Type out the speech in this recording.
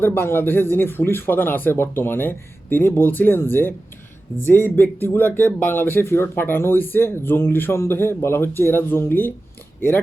বাংলাদেশে যিনি পুলিশ প্রধান আছে বর্তমানে, তিনি বলছিলেন যে যেই ব্যক্তিগুলাকে বাংলাদেশে ফেরত পাঠানো হয়েছে জঙ্গলি সন্দেহে, বলা হচ্ছে এরা জঙ্গলি, এরা।